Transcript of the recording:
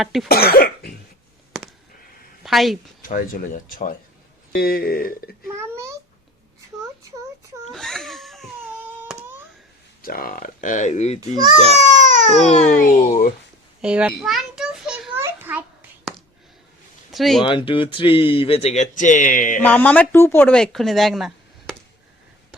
34, 5। 6 চলে যা, 6। মামি, ছু ছু ছু। 4, 1 2 3 4, ও। এইবার 1 2 3 4 5। 3। 1 2 3, বেঁচে গেছে। মামামের 2 পড়বে এক্ষুনি, দেখ না।